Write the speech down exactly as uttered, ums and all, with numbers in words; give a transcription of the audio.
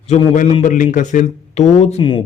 जो mobile number link असेल तोच मोबाईल.